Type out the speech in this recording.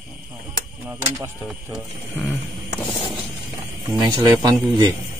Aku pas dodol. Neng selepan kuwi nggih.